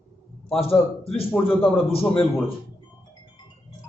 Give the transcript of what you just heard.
5:30 পর্যন্ত আমরা 200 মেল করেছি।